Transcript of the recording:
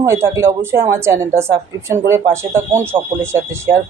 হয়ে থাকলে অবশ্যই আমার চ্যানেলটা সাবস্ক্রিপশন করে পাশে থাকুন, সকলের সাথে শেয়ার।